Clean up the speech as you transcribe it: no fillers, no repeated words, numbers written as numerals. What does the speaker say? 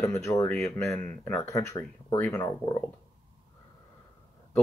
A majority of men in our country, or even our world. The